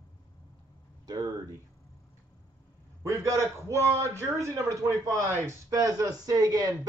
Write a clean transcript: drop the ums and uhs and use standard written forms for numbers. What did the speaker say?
Dirty. We've got a quad jersey number 25, Spezza, Seguin,